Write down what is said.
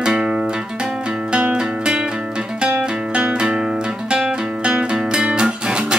(no speech)